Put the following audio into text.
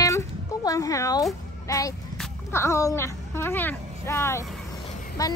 Cúc hoàng hậu. Đây, cúc thọ hương nè ha. Rồi. Bên